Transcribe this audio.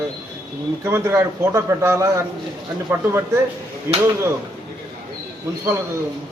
ముఖ్యమంత్రి గారి ఫోటో పెట్టాలా అని పట్టుబడితే ఈరోజు మున్సిపల్.